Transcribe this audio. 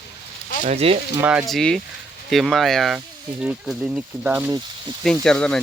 म्हणजे माझी ते माया, ही इकडली निकिता, आम्ही तीन चार जणांची.